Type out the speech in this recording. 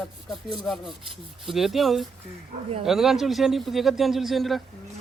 കത്തി ഉദ്ഘാടനം. പുതിയ കത്തിയാണത്? ഒന്ന് കാണിച്ചു വിളിച്ചേണ്ടി, പുതിയ കത്തി കാണിച്ചു വിളിച്ചേണ്ടിടാ.